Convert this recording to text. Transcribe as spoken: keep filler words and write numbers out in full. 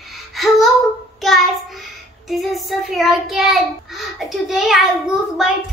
Hello guys, this is Sophia again. Today I lose my